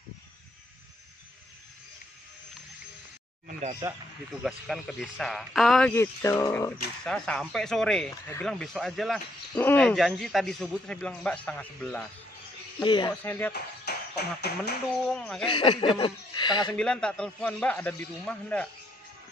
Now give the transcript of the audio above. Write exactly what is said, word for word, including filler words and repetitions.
Mendadak ditugaskan ke desa. Oh gitu. Ke desa sampai sore. Saya bilang besok aja lah. Mm. Saya janji tadi subuh tuh saya bilang Mbak setengah sebelas. Tapi Iya. kok saya lihat kok makin mendung. Makanya tadi jam setengah sembilan tak telepon, Mbak ada di rumah enggak?